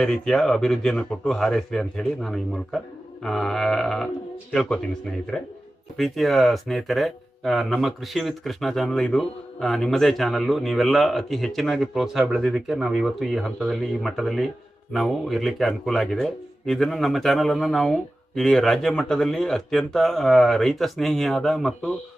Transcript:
ರೀತಿಯ ಅಭಿವೃದ್ಧಿಯನ್ನು ಕೊಟ್ಟು ಹಾರೈಸಲಿ ಅಂತ ಹೇಳಿ ನಾನು ಈ ಮೂಲಕ ಕೇಳ್ಕೊತೀನಿ ಸ್ನೇಹಿತರೆ. ಪ್ರೀತಿಯ ಸ್ನೇಹಿತರೆ, ನಮ್ಮ ಕೃಷಿ ವಿತ್ ಕೃಷ್ಣ ಚಾನಲ್ ಇದು ನಿಮ್ಮದೇ ಚಾನಲ್ಲು. ನೀವೆಲ್ಲ ಅತಿ ಹೆಚ್ಚಿನಾಗಿ ಪ್ರೋತ್ಸಾಹ ಬೆಳೆದಿದ್ದಕ್ಕೆ ನಾವು ಇವತ್ತು ಈ ಹಂತದಲ್ಲಿ, ಈ ಮಟ್ಟದಲ್ಲಿ ನಾವು ಇರಲಿಕ್ಕೆ ಅನುಕೂಲ ಆಗಿದೆ. ಇದನ್ನು ನಮ್ಮ ಚಾನಲನ್ನು ನಾವು ಇಡೀ ರಾಜ್ಯ ಮಟ್ಟದಲ್ಲಿ ಅತ್ಯಂತ ರೈತ ಸ್ನೇಹಿಯಾದ ಮತ್ತು